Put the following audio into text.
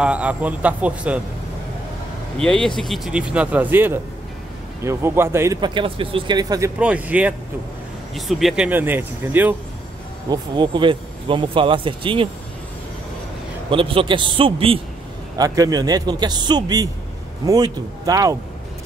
A quando tá forçando. E aí esse kit lift na traseira, eu vou guardar ele para aquelas pessoas que querem fazer projeto de subir a caminhonete, entendeu? Vamos falar certinho. Quando a pessoa quer subir a caminhonete, quando quer subir muito, tal.